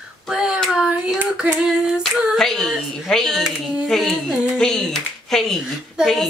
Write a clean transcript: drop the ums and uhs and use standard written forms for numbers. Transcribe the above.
Where are you, Christmas? Hey, hey, hey, hey, hey, hey.